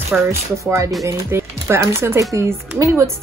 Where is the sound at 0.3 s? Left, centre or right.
Right.